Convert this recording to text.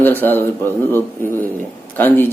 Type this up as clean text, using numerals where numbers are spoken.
காங்கிரஸ் ஆதரவு வந்து காந்தி.